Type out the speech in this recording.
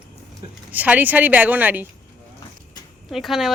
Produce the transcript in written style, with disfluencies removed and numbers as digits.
সারি সারি বেগনারি। এখানে।